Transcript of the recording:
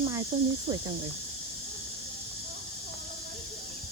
ไม้ต้นนี้สวยจังเลย